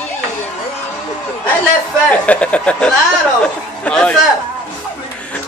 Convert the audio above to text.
Leffe! Claro! Leffe!